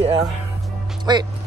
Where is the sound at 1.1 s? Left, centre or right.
Centre.